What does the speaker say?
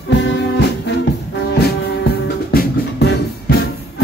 (no speech)